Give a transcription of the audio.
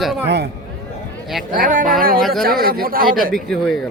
হ্যাঁ। 1,12,000-এ এই যে এটা বিক্রি হয়ে গেল।